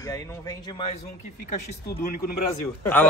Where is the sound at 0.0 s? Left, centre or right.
Centre; by 2.3 s left.